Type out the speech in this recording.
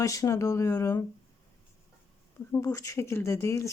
Başına doluyorum. Bakın bu şekilde değil.